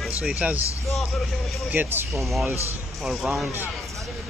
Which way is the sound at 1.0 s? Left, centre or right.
Centre.